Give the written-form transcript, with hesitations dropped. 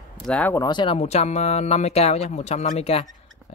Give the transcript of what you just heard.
Giá của nó sẽ là 150k nhé, 150k.